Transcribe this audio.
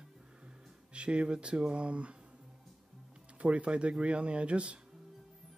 Shave it to 45 degree on the edges.